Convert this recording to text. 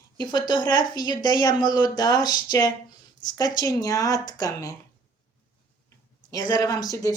І фотографію, де я молода ще, з каченятками. Я зараз вам сюди.